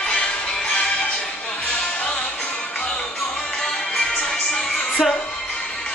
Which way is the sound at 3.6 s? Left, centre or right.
Centre.